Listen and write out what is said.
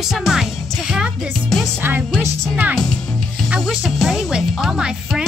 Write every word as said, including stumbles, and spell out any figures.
Wish I might to have this wish I wish tonight. I wish to play with all my friends.